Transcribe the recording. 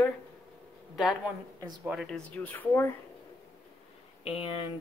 That one is what it is used for. And